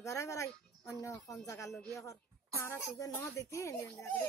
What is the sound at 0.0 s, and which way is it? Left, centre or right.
Speech, left.